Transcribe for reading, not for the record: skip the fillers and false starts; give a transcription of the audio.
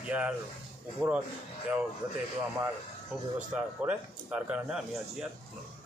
ইয়াৰ ওপৰত তেওঁ যাতে এইটো আমাৰ সুব্যৱস্থা কৰে, তাৰ কাৰণে আমি আজি ইয়াত।